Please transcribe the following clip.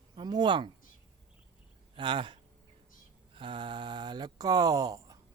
มะม่วง นะ แล้วก็